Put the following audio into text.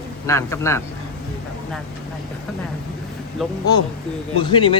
นานกับนาน ครับนานนานก็นานลง โอ้ ลงคือ มือขึ้นนี่ไม่